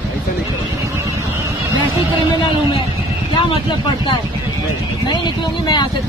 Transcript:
ऐसा नहीं करो। वैसे क्रिमिनल हूँ मैं, क्या मतलब पड़ता है? नहीं निकलूंगी मैं यहाँ से।